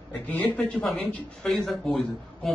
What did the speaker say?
É quem efetivamente fez a coisa, com